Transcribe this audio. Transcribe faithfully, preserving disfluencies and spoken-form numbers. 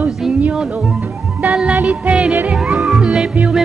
Usignolo, dall'ali tenere, le piume.